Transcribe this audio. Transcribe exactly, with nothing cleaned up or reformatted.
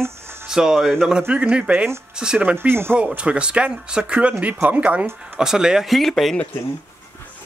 Så øh, når man har bygget en ny bane, så sætter man bilen på og trykker scan, så kører den lige et par omgange, og så lærer hele banen at kende.